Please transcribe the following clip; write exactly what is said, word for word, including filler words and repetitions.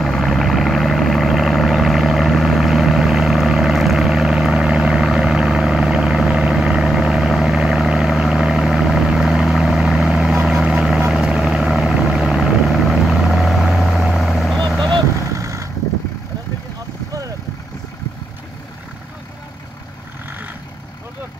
Tamam tamam. Herhalde bir altmış var herhalde. Dur dur.